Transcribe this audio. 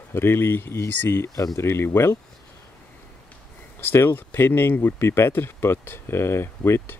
Really easy and really well. Still, pinning would be better, but with